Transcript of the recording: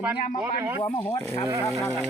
เมียมาปั่นผัวมาหดครับครับครับ